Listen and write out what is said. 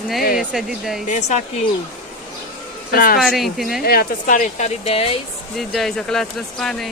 Né? É. E esse é de 10. Tem essa aqui. Transparente, né? É, a transparente tá de 10. De 10, aquela é transparente.